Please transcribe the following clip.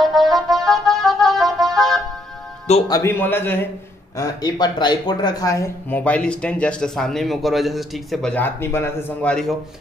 तो अभी मोला जो है ए पर ट्राइपॉड रखा है, mobile stand just सामने में, ओकर वजह से ठीक से बजात नहीं बनत हे संगवारी हो।